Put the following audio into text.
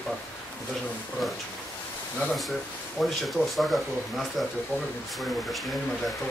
U državnom proračunu. Nadam se, oni će to svakako nastojati opovrgnuti svojim objašnjenjima da je to.